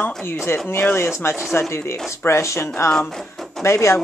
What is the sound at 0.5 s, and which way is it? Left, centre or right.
Speech, left.